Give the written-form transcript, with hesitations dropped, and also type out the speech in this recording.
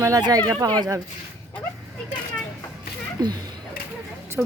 মেলা জায়গা পাওয়া যাবে।